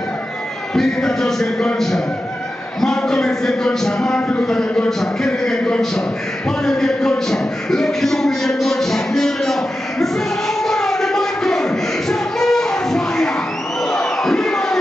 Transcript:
Peter just get gunshot. Malcolm X get gunshot. Martin Luther get gunshot. Kennedy get gunshot. Parnell get gunshot. Lucky Dube get gunshot. Name it now. Me say, I'm gonna the man gun. Say more fire.